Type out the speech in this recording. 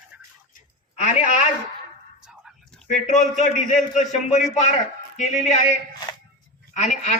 आणि आज पेट्रोलचं, डिझेलचं 100 पार केलेली आहे आणि.